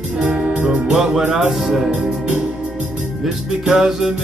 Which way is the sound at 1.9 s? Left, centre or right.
Right.